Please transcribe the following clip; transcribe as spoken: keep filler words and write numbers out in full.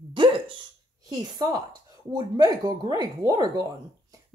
This, he thought, would make a great water gun.